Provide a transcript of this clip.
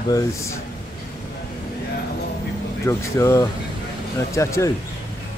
Barbers, drugstore, and a tattoo.